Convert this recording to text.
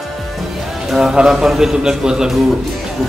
Harapan Fade to Black buat lagu.